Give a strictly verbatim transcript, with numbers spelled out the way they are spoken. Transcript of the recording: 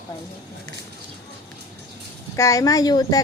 กายมาอยู่แต่